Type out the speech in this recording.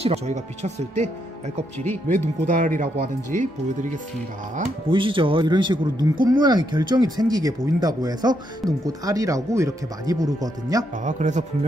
저희가 비췄을 때 알껍질이 왜 눈꽃알이라고 하는지 보여드리겠습니다. 보이시죠? 이런 식으로 눈꽃 모양의 결정이 생기게 보인다고 해서 눈꽃알이라고 이렇게 많이 부르거든요. 그래서 분명.